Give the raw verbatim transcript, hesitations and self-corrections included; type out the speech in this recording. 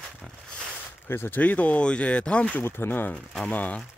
그래서 저희도 이제 다음 주부터는 아마.